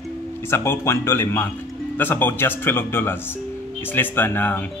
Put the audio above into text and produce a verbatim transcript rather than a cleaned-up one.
It's about one dollar a month. That's about just twelve dollars. It's less than um,